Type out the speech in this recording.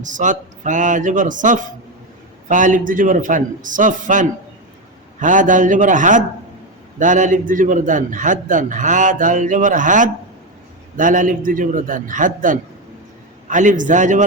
সৎ ফা জবর সফ, ফা আলিফ দুই জবর ফান, সফান। হা দাল জবর হাদ, দাল আলিফ দুই জবর দান, হাদ্দান। হা দাল জবর হাদ, দাল আলিফ দুই জবর দান, হাদ্দান। আলিফ জা জবর।